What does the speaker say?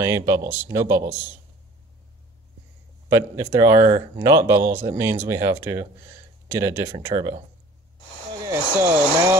Any bubbles? No bubbles. But if there are not bubbles, it means we have to get a different turbo. Okay, so now